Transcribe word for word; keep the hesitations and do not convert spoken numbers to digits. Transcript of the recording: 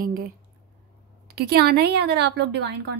क्योंकि आना ही है अगर आप लोग डिवाइन।